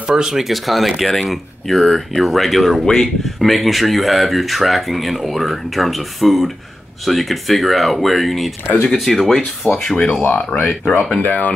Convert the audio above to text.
First week is kind of getting your regular weight, making sure you have your tracking in order in terms of food, so you could figure out where you need to. As you can see, the weights fluctuate a lot, right? They're up and down.